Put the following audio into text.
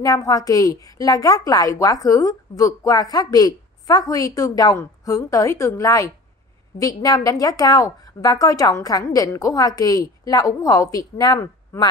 Nam Hoa Kỳ là gác lại quá khứ, vượt qua khác biệt, phát huy tương đồng, hướng tới tương lai. Việt Nam đánh giá cao và coi trọng khẳng định của Hoa Kỳ là ủng hộ Việt Nam mãi.